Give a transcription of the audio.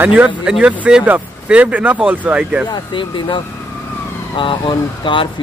And you have saved enough also, I guess. Yeah, saved enough on car fuel.